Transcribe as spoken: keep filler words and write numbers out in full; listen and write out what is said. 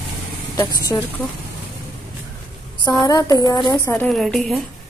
Texture को। सारा तैयार है, सारा रेडी है।